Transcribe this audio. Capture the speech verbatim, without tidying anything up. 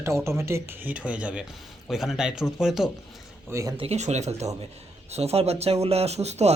এটা automatic hit হয়ে যাবে। ওইখানে ডাইরেক্ট রোদ পড়ে তো ওইখান থেকে সরে ফেলতে হবে। সোফার বাচ্চাগুলা সুস্থ।